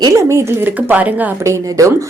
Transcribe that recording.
எல்லாமே இதுல இருக்கு பாருங்க அப்படின்னதும்.